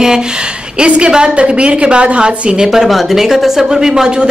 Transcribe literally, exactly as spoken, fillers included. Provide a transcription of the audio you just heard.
हैं। इसके बाद तकबीर के बाद हाथ सीने पर बांधने का तसव्वुर भी मौजूद।